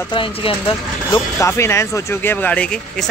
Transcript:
17 inch के अंदर look काफ़ी इनहेंस हो चुकी है गाड़ी की। इस।